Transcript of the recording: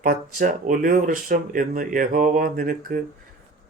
പച്ച ഒലിവവൃക്ഷം എന്ന് യഹോവ നിനക്ക്.